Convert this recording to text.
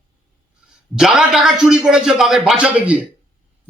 যারা টাকা চুরি করেছে তাদের বাঁচাতে গিয়ে।